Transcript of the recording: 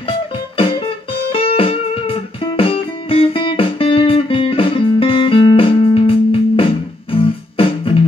(no speech)